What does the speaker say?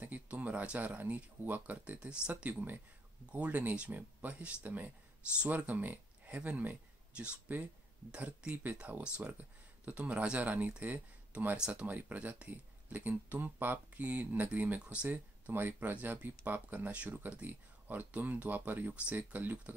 हैं कि तुम राजा रानी हुआ करते थे सतयुग में, गोल्डन एज में, बहिश्त में, स्वर्ग में, हेवन में, जिस पे धरती पे था वो स्वर्ग। तो तुम राजा रानी थे, तुम्हारे साथ तुम्हारी प्रजा थी, लेकिन तुम पाप की नगरी में घुसे, तुम्हारी प्रजा भी पाप करना शुरू कर दी और तुम द्वापर युग से कलयुग तक।